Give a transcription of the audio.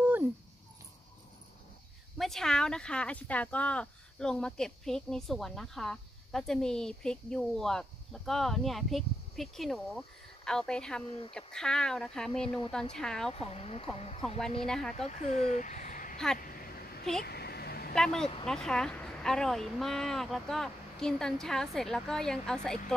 น เมื่อเช้านะคะอาชิตาก็ลงมาเก็บพริกในสวนนะคะ ก็จะมีพริกหยวก แล้วก็เนี่ยพริกขี้หนูเอาไปทำกับข้าวนะคะ เมนูตอนเช้าของวันนี้นะคะ ก็คือ ผัด พริก ปลาหมึกนะคะ อร่อยมากแล้วก็กินตอนเช้าเสร็จแล้วก็ยังเอาใส่กล่อง